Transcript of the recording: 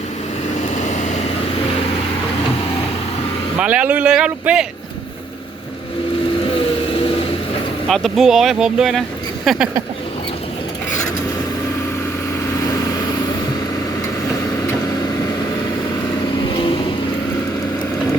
มาแล้วลุยเลยครับลูกเป๊ะ เอาตะปูออกให้ผมด้วยนะ